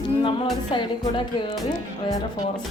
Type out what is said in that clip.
നമ്മളൊരു സൈഡിൽ കൂടെ കയറി വേറെ ഫോറസ്റ്റ്.